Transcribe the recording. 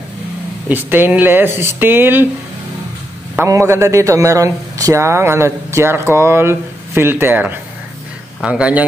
Stainless steel. Ang maganda dito, meron siyang charcoal filter. Ang kanyang